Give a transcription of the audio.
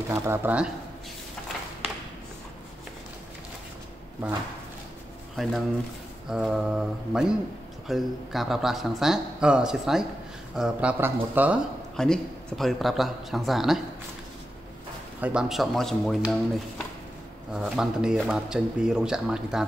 ការប្រើប្រាស់បាទហើយនឹងមិញសភៅការប្រើប្រាស់ឆ្នាំងសាកអធិស្ឋានប្រើប្រាស់ motor ហើយនេះសភៅប្រើប្រាស់ឆ្នាំងសាកណាហើយបានភ្ជាប់មកជាមួយនឹងនេះបានធានាបាទចេញពីរោងចក្រ Makita។